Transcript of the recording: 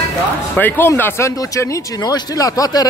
Păi cum, dar sunt ucenicii noștri la toate.